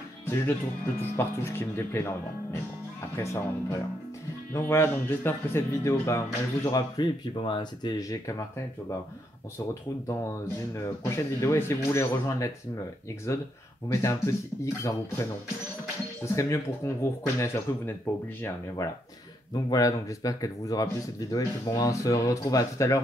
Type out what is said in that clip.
C'est juste le touche par touche qui me déplaît énormément. Mais bon, après ça, on n'y peut rien. Donc voilà, donc j'espère que cette vidéo, elle vous aura plu. Et puis bon, c'était GK Martin. Et puis on se retrouve dans une prochaine vidéo. Et si vous voulez rejoindre la team Exode, vous mettez un petit X dans vos prénoms. Ce serait mieux pour qu'on vous reconnaisse. Après, vous n'êtes pas obligé, hein, mais voilà. Donc voilà, donc j'espère qu'elle vous aura plu cette vidéo. Et puis bon, on se retrouve à tout à l'heure.